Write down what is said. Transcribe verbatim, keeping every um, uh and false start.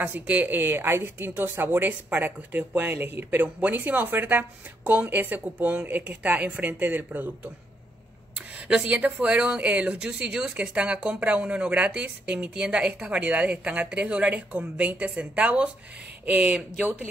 Así que eh, hay distintos sabores para que ustedes puedan elegir. Pero buenísima oferta con ese cupón eh, que está enfrente del producto. Los siguientes fueron eh, los Juicy Juice, que están a compra uno no gratis. En mi tienda estas variedades están a tres dólares con veinte centavos. Eh, yo utilicé